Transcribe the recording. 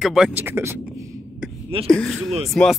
Кабанчик наш. Знаешь, как тяжело. С маслом.